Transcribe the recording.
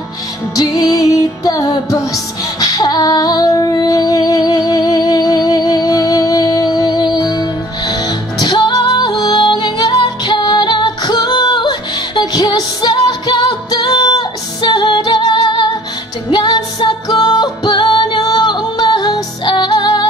Ditebus hari. Tolong ingatkan aku, kisah kau tersedar dengan saku penuh masa.